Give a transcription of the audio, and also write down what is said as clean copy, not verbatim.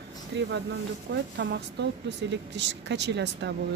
Три в одном деп коет: тамак стол плюс электрический качелясы да болот.